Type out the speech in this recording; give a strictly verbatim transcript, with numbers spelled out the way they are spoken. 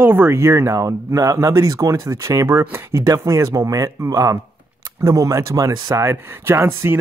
Over a year now. Now, now that he's going into the chamber, he definitely has moment, um, the momentum on his side. John Cena.